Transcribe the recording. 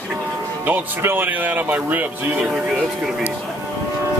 Don't spill any of that on my ribs either. That's gonna be.